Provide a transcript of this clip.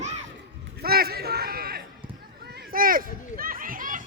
Саш! Саш!